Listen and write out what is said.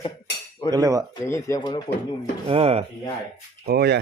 ก็เลยว่า อย่างนี้เสียงคนละคนยุ่ง เออ ที่ง่าย โอ้ย